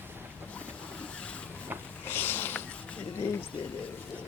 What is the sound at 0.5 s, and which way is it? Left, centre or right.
Boat, left.